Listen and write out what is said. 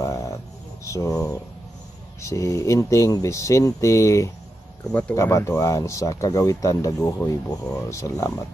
So si Inting Vicente Kabatuan. Kabatuan sa Kagawitan, Dagohoy, Bohol. Salamat.